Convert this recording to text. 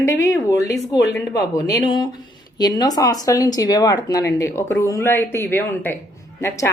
ఇవి old is gold అండి బాబు. నేను ఎన్నో సంవత్సరాల నుంచి ఇవే వాడుతున్నానండి. ఒక రూమ్లో అయితే ఇవే ఉంటాయి. నాకు.